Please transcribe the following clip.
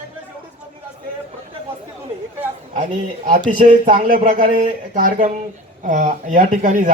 आणि अतिशय चांगल्या प्रकारे कार्यक्रम या ठिकाणी.